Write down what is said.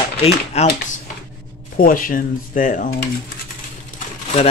8-ounce portions that